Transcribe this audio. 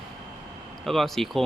แล้วก็สีโครง